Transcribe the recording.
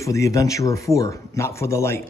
For the Adventurer 4, not for the Lite.